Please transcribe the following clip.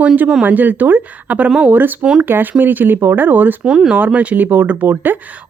கொஞ்சமாக மஞ்சள் தூள், அப்புறமா 1 spoon Kashmiri chilli powder, 1 spoon normal chilli powder போட்டு.